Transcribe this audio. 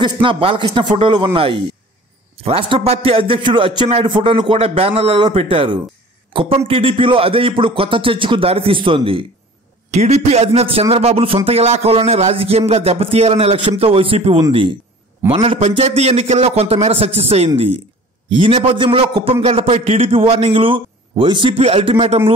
కృష్ణ, బాలకృష్ణ ఫోటోలు ఉన్నాయి. రాష్ట్ర పార్టీ అధ్యక్షుడు అచ్చెన్నాయుడు ఫోటోను కూడా బ్యానర్లలో పెట్టారు. కుప్పం టీడీపీలో అదే ఇప్పుడు కొత్త చర్చకు దారితీస్తోంది. టీడీపీ అధినేత చంద్రబాబును సొంత ఇలాకాలోనే రాజకీయంగా దెబ్బతీయాలనే లక్ష్యంతో వైసీపీ ఉంది. మొన్నటి పంచాయతీ ఎన్నికల్లో కొంతమేర సక్సెస్ అయింది. ఈ నేపథ్యంలో కుప్పం గడ్డపై టీడీపీ వార్నింగ్లు, వైసీపీ అల్టిమేటంలు.